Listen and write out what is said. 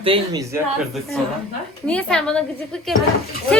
Değil miyiz ya, kırdık falan. Niye sen bana gıcıklık yapıyorsun?